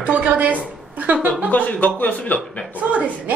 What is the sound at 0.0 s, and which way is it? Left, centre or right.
A woman's voice, right.